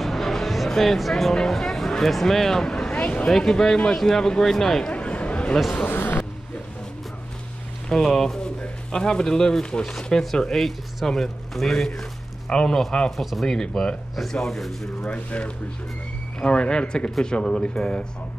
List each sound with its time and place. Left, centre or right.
0.0 s music: centre
1.3 s speech: centre
2.9 s a sound: left
3.3 s speech: centre
4.9 s a sound: left
5.9 s a man's voice: left
7.9 s speech: centre
12.4 s speech: left
13.1 s speech: centre
13.5 s speech: centre
14.3 s speech: centre
15.0 s speech: left; by 17.8 s centre